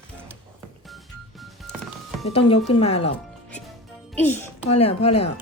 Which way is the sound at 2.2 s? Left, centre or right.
Centre.